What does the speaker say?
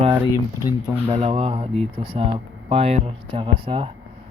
Imprint tong dalawa dito sa fire tsaka sa.